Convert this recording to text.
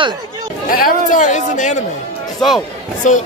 Avatar is an anime. So.